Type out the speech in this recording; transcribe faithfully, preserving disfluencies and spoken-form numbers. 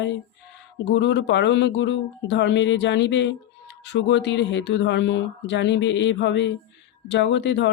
গুরুর পরম গুরু ধর্মেরে জানিবে, সুগতির হেতু ধর্ম জানিবে এ ভবে। জগতে ধর্ম।